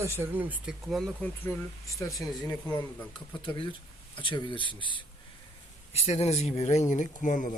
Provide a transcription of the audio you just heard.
Arkadaşlar, ürünümüz tek kumanda kontrollü. İsterseniz yine kumandadan kapatabilir, açabilirsiniz. İstediğiniz gibi rengini kumandadan.